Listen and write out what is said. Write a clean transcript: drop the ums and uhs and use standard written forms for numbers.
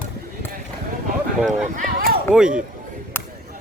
โอ้ อุ้ย